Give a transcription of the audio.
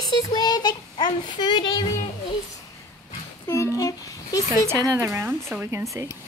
This is where the food area is. Food area. This is So turn it around so we can see.